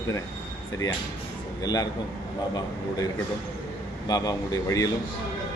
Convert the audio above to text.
சரியா? ஸோ எல்லாருக்கும் பாபா உங்களோட இருக்கட்டும். பாபா உங்களுடைய வழியிலும்.